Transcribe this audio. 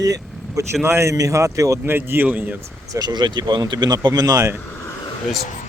І починає мігати одне ділення. Це ж вже, типу, воно тобі напоминає. Тобто.